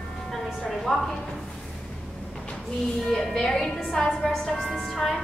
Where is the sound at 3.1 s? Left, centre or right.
Centre.